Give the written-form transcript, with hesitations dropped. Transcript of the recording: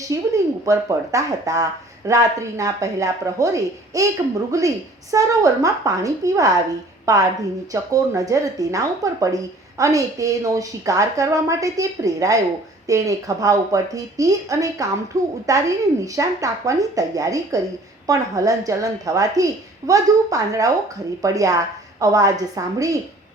શિવલિંગ ઉપર પડતા હતા. રાત્રિના પહેલા પ્રહોરે એક મૃગલી સરોવરમાં પાણી પીવા આવી. પારધીની ચકોર નજર તેના ઉપર પડી અને તેનો શિકાર કરવા માટે તે પ્રેરાયો. તેણે ખભા ઉપરથી તીર અને કામઠું ઉતારીને નિશાન તાકવાની તૈયારી કરી, પણ હલનચલન થવાથી વધુ પાંદડાઓ ખરી પડ્યા. અવાજ સાંભળી.